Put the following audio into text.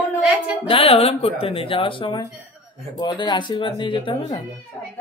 না না, ওরকম করতে নেই, যাওয়ার সময় বড়দের আশীর্বাদ নিয়ে যেতে হবে না।